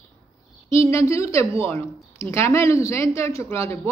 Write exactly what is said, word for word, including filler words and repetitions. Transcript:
Innanzitutto è buono. Il caramello si sente, il cioccolato è buono.